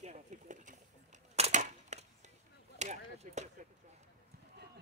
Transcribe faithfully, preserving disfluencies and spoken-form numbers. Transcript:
Yeah, I'll take that. Yeah, I'll take that second shot.